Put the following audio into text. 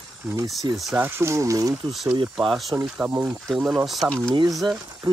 Nesse exato momento, o seu Iepassoni está montando a nossa mesa pro